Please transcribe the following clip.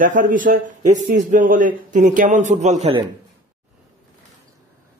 দেখার বিষয় SC east বেঙ্গলে তিনি কেমন ফুটবল খেলেন।